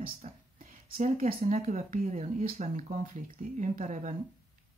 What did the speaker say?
Selkeästi näkyvä piirre on islamin konflikti ympäröivän.